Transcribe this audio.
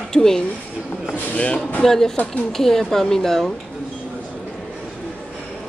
Doing. Yeah. Now they fucking care about me now.